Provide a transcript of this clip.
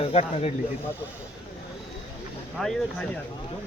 घटना घडली तिथे.